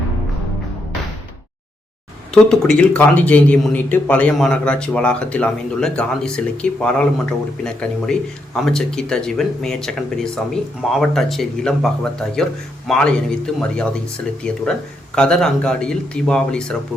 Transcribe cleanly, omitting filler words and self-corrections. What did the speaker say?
தூத்துக்குடியில் காந்தி ஜெயந்தியை முன்னிட்டு பழைய மாநகராட்சி வளாகத்தில் அமைந்துள்ள காந்தி சிலைக்கு பாராளுமன்ற உறுப்பினர் கனிமொழி, அமைச்சர் கீதா ஜீவன், மேயர் ஜெகன் பெரியசாமி, மாவட்ட ஆட்சியர் இளம் பகவத் ஆகியோர் மாலை அணிவித்து மரியாதை செலுத்தியதுடன் கதர் அங்காடியில் தீபாவளி சிறப்பு